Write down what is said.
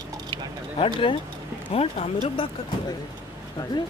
हट रे हट, हमरो धक्का। अरे।